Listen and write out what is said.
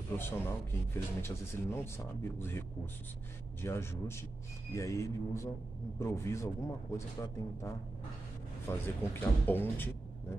Profissional que infelizmente às vezes ele não sabe os recursos de ajuste e aí ele usa, improvisa alguma coisa para tentar fazer com que a ponte, né,